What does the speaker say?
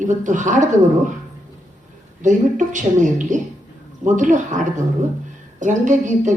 ಇವತ್ತು ಹಾಡಿದವರು, ದಯವಿಟ್ಟು ಕ್ಷಮೆ ಇರಲಿ, ಮೊದಲು ಹಾಡಿದವರು ರಂಗಗೀತೆ.